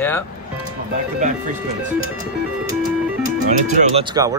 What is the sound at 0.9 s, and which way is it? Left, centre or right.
Speech, right.